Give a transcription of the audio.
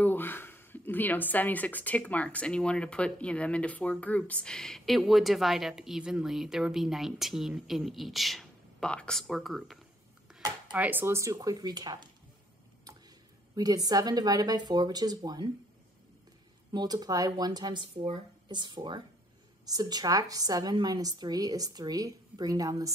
drew, 76 tick marks and you wanted to put them into four groups, it would divide up evenly. There would be 19 in each box or group. All right, so let's do a quick recap. We did 7 divided by 4, which is 1. Multiply 1 times 4 is 4. Subtract 7 minus 3 is 3. Bring down the